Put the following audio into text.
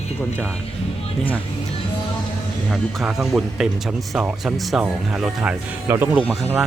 ทุกคนจ๋า นี่ฮะ นี่ฮะลูกค้าข้างบนเต็มชั้นสองชั้นสองฮะเราถ่ายเราต้องลงมาข้างล่าง